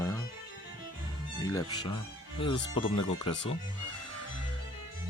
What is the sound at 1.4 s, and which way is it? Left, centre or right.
Speech, centre.